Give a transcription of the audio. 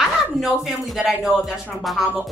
I have no family that I know of that's from Bahama.